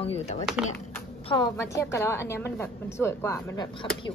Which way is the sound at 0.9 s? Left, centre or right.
Centre.